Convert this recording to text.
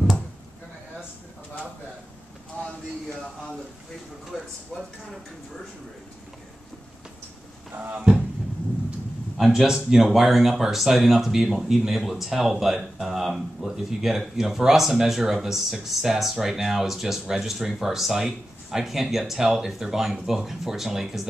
I'm going to ask about that. On the pay-per-clicks, what kind of conversion rate do you get? I'm just, wiring up our site enough to be even able to tell, but if you get, for us, a measure of a success right now is just registering for our site. I can't yet tell if they're buying the book, unfortunately, because